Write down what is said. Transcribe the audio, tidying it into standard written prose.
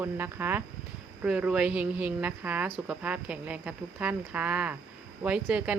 นะคะ รวยๆเฮงๆนะคะ สุขภาพแข็งแรงกันทุกท่านค่ะ ไว้เจอกัน